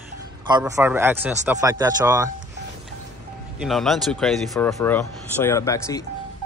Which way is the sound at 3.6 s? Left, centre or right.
Centre.